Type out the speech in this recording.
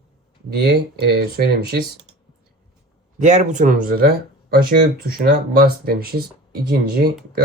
diye söylemişiz. Diğer butonumuzda da aşağı tuşuna bas demişiz. İkinci.